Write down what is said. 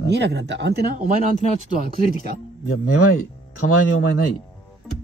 見えなくなった。アンテナ？お前のアンテナがちょっと崩れてきた。いや、めまい、たまにお前ない？